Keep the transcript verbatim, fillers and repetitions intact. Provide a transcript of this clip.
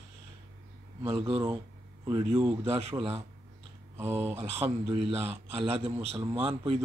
ملګرو، ویډیو اوږده شوله او الحمدلله الله د مسلمان په.